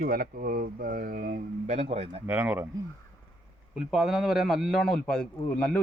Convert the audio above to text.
വില ബലം കുറയുന്നത്. ബലം കുറയുന്നു. ഉൽപ്പാദനം എന്ന് പറയാൻ നല്ലോണം നല്ല.